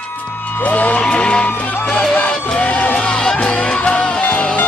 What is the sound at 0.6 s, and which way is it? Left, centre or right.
Music, left.